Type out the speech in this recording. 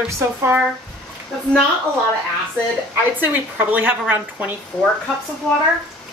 So far. That's not a lot of acid. I'd say we probably have around 24 cups of water.